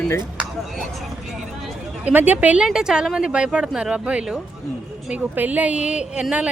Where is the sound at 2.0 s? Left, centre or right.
Right.